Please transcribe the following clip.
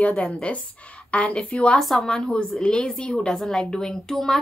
Than this. And if you are someone who's lazy, who doesn't like doing too much,